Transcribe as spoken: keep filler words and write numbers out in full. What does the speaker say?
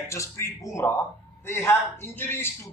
Jasprit Bumrah. They have injuries to